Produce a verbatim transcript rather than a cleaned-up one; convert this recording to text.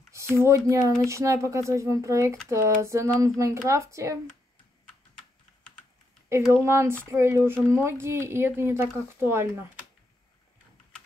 Сегодня начинаю показывать вам проект The Nun в Майнкрафте. Evil Nun строили уже многие, и это не так актуально.